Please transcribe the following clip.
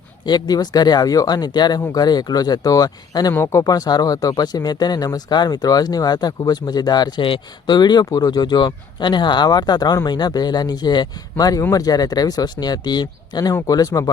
એક દિવસ ઘરે આવ્યો અને ત્યારે હું ઘરે એકલો જ હતો અને મોકો પણ સારો હતો. પછી મેં તેને, નમસ્કાર મિત્રો, આજની વાર્તા ખૂબ જ મજેદાર છે, તો વિડીયો પૂરો જોજો. અને હા, આ વાર્તા 3 મહિના પહેલાંની છે. મારી ઉંમર જ્યારે 23 વર્ષની હતી અને હું કોલેજમાં.